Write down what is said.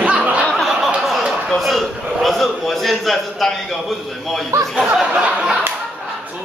可是我现在是当一个浑水摸鱼的学生。